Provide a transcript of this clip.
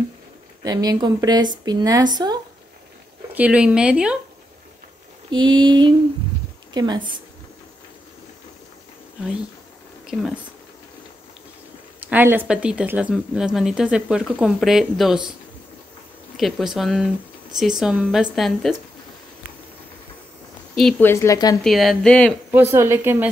También compré espinazo, kilo y medio. Y ¿qué más? Ay, ¿qué más? Ah, las patitas, las manitas de puerco compré dos, que pues son, sí son bastantes. Y pues la cantidad de pozole que me